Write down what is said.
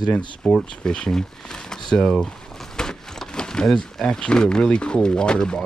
Sports Fishing. So that is actually a really cool water bottle.